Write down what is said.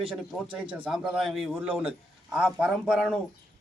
ప్రోత్సహించిన సాంప్రదాయం ఈ ఊర్లో ఉన్నది. ఆ పరంపరను